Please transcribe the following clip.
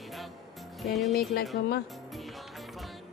Can you make like Mama?